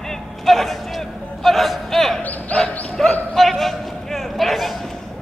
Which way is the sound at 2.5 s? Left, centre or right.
Centre.